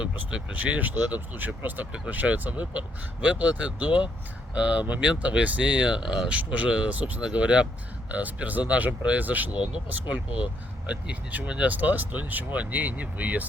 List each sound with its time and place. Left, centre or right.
0.0 s speech: centre